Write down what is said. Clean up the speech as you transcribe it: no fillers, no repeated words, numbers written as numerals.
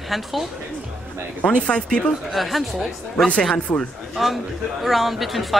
Handful. Only 5 people? A handful. What do you say, handful? Around between 5.